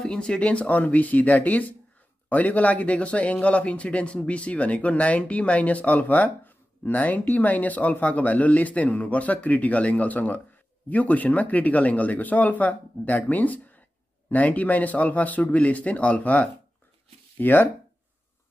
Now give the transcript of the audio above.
Incidence on BC, that is अहिलेको लागि दिएको छ angle of incidence in BC भनेको 90 minus alpha, 90 minus अल्फाको value less than हुनुपर्छ क्रिटिकल एङ्गलसँग। यो क्वेसनमा क्रिटिकल एङ्गल दिएको छ alpha, that means 90 minus alpha should be less than alpha. Here.